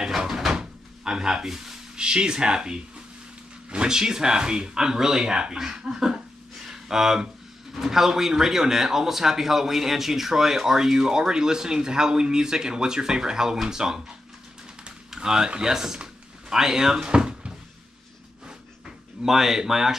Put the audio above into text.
I know. I'm happy. She's happy. When she's happy, I'm really happy. Halloween RadioNet, almost happy Halloween, Angie and Troy. Are you already listening to Halloween music, and what's your favorite Halloween song? Yes, I am. My